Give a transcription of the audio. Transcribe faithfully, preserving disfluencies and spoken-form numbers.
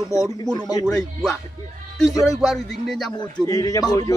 Moru mũno mau ũraigua. Icio ũraigua ruithing nĩ nyamũ njũru. Ĩĩ, nĩ nyamũ Maũndũ.